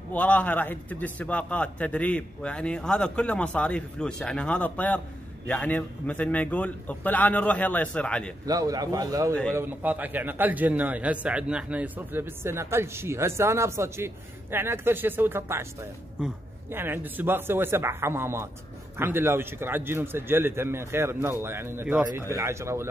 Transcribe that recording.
وراها راح تبدي السباقات، تدريب، ويعني هذا كله مصاريف فلوس. يعني هذا الطير يعني مثل ما يقول بطلعان الروح يلا يصير عليه. لا والعفو علاوي ولو نقاطعك، يعني أقل جناي هسه عندنا إحنا يصرف له بالسنة أقل شيء، هسه أنا أبسط شيء يعني أكثر شيء أسوي 13 طير. يعني عند السباق سوى 7 حمامات، الحمد لله والشكر على الجنوب سجلت هم خير من الله، يعني نتائج بالعشرة.